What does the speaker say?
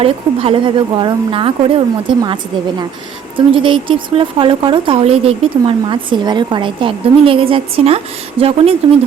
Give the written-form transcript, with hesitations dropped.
খুব ভালোভাবে গরম না করে ওর মধ্যে মাছ দেবে না। তুমি যদি এই টিপসগুলো ফলো করো তাহলেই দেখবে তোমার মাছ সিলভারের কড়াইতে একদমই লেগে যাচ্ছে না। যখনই তুমি